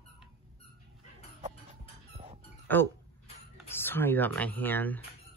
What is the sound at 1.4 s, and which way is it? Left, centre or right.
Chicken, right.